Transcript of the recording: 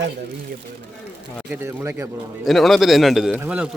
முளைக்க போகிறோம். என்ன உனக்கு தெரியும் என்னண்டு?